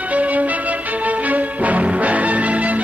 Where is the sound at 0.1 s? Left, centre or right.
Right.